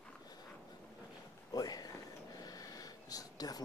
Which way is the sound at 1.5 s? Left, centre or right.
Left.